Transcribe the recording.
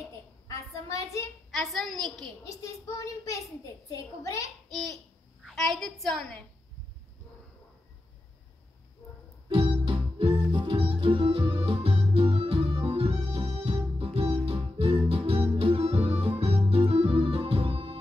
Аз съм Маджи. Аз съм Ники. И ще изпълним песните Цеко Бре и Айде Цоне.